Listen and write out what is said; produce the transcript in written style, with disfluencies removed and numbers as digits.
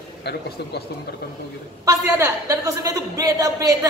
Ada kostum-kostum tertentu gitu? Pasti ada, dan kostumnya itu beda-beda.